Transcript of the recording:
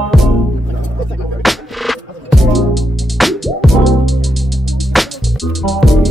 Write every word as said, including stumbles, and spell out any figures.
(no speech)